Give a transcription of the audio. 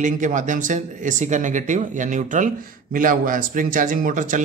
Link के माध्यम से एसी का नेगेटिव या न्यूट्रल मिला हुआ है। Spring charging motor चलने।